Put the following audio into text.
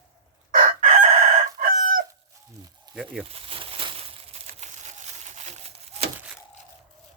เยอะอยู่